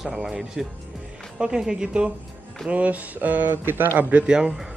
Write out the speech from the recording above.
Salang ini sih. Oke, kayak gitu. Terus kita update yang